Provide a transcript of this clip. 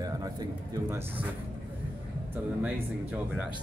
And I think the organisers have done an amazing job in actually.